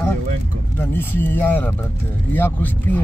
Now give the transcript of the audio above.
Jelenko. Da nisi jajara, brate. Iako spiješ.